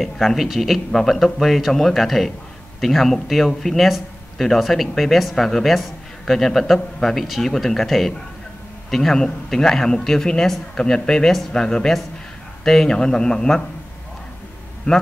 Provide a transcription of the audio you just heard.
Gắn vị trí x vào vận tốc v cho mỗi cá thể, tính hàm mục tiêu fitness, từ đó xác định Pbest và Gbest, cập nhật vận tốc và vị trí của từng cá thể, tính lại hàm mục tiêu fitness, cập nhật Pbest và Gbest, t nhỏ hơn bằng bằng max. Max.